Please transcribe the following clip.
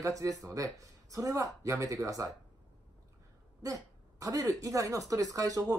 がちですので、それはやめてください。で、食べる以外のストレス解消法。